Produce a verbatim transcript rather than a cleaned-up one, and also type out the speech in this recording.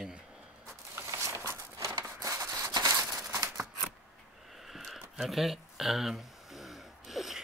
Okay, um.